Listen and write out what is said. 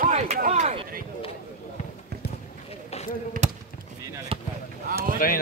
Hai, hai!